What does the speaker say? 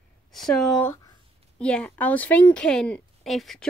So, yeah, I was thinking if